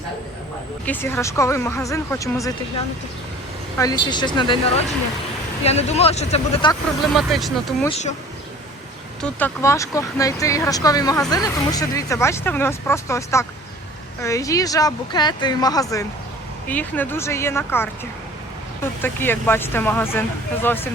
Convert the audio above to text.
Якийсь іграшковий магазин, хочемо зайти глянути. Алісі щось на день народження. Я не думала, що це буде так проблематично, тому що тут так важко знайти іграшкові магазини, тому що, дивіться, бачите, вони ось просто ось так: їжа, букети і магазин. І їх не дуже є на карті. Тут такий, як бачите, магазин зовсім.